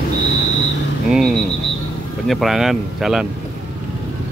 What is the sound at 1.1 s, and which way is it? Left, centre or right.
Speech, centre.